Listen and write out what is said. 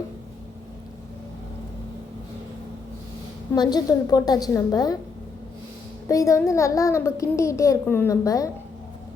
மஞ்சத்தூள் போட்டாச்சு நம்ம. இப்போ இதை வந்து நல்லா நம்ம கிண்டிக்கிட்டே இருக்கணும் நம்ம.